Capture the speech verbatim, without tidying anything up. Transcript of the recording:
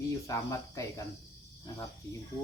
มีอยู่สามวัดใกล้กันนะครับสีชมพู